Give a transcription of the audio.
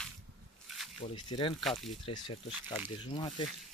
Polistiren, cap de 3 sferturi și cap de jumate.